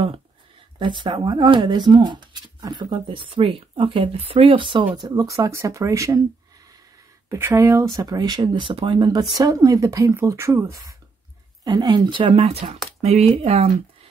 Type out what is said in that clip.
That's that one. Oh yeah, there's more. I forgot there's three. Okay, the Three of Swords. It looks like separation, betrayal, separation, disappointment, but certainly the painful truth, an end to a matter. Maybe.